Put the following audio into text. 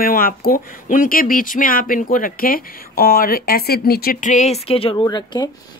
हो आपको, उनके बीच में आप इनको रखें और ऐसे नीचे ट्रे इसके ज़रूर रखें।